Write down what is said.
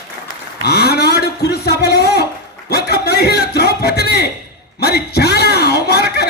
ఆనాడు కురుసభలో ఒక మహిళ ద్రౌపదిని మరి చాలా అవమానకర.